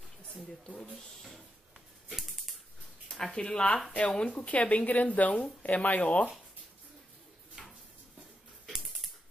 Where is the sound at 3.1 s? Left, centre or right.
Left.